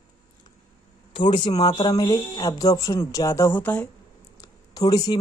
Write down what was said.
थोड़ी सी मात्रा में ले, एब्जॉर्प्शन ज़्यादा होता है। थोड़ी सी।